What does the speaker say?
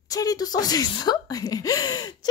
체리도 써져 있어?